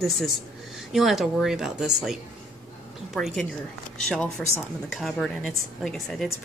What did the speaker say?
You don't have to worry about this like breaking your shelf or something in the cupboard. And it's, like I said, it's